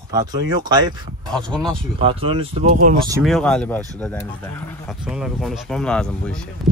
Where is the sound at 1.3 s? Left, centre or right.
Centre.